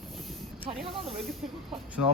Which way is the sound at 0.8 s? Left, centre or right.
Centre.